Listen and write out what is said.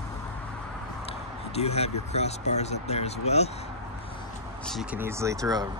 You do have your crossbars up there as well, so you can easily throw a